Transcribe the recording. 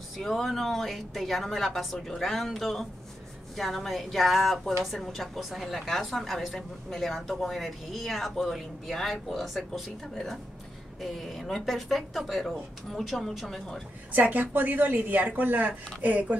Funciono, ya no me la paso llorando, ya puedo hacer muchas cosas en la casa, a veces me levanto con energía, puedo limpiar, puedo hacer cositas, ¿verdad? No es perfecto, pero mucho, mucho mejor. O sea, que has podido lidiar con la